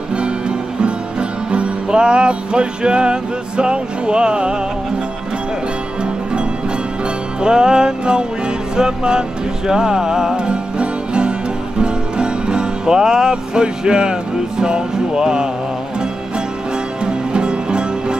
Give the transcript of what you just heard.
Para a Fajã de São João, para não ires a manquejar, para a Fajã de São João.